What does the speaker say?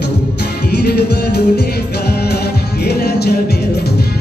Ilil baluleka, ela jabero.